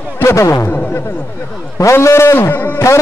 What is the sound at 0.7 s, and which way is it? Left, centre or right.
Speech, left.